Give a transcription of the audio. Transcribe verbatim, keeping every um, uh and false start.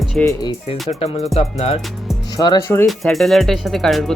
এই সেন্সরটা মূলত আপনার সরাসরি স্যাটেলাইটের সাথে কানেক্ট।